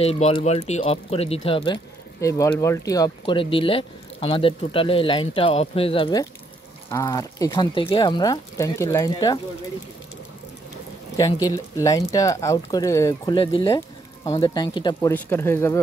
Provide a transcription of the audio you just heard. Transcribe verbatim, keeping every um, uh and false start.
এই বল বলটি অফ করে দিতে হবে। এই বল বলটি অফ করে দিলে আমাদের টোটালি এই লাইনটা অফ হয়ে যাবে। আর এখান থেকে আমরা ট্যাঙ্কির লাইনটা ট্যাঙ্কির লাইনটা আউট করে খুলে দিলে আমাদের ট্যাঙ্কিটা পরিষ্কার হয়ে যাবে।